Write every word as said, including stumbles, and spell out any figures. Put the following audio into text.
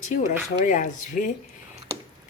ওরা সবাই আসবে।